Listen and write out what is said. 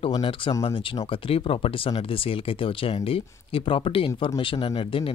ఓనర్కి సంబంధించిన ఒక 3 ప్రాపర్టీస్ అనేది సేల్కి అయితే వచ్చాయండి. ఈ ప్రాపర్టీ ఇన్ఫర్మేషన్ అనేది నేను